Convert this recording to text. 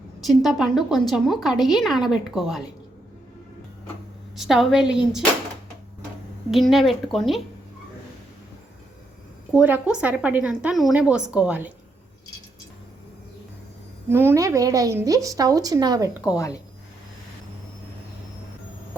చింతపండు కొంచెము కడిగి నానబెట్టుకోవాలి. స్టవ్ వెలిగించి గిన్నె పెట్టుకొని కూరకు సరిపడినంత నూనె పోసుకోవాలి. నూనె వేడయింది. స్టవ్ చిన్నగా పెట్టుకోవాలి.